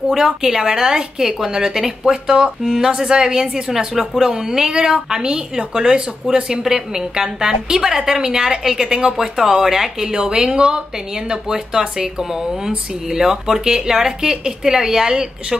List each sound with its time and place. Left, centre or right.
0.2 s a woman's voice: centre
6.6 s a woman's voice: centre
14.2 s a woman's voice: right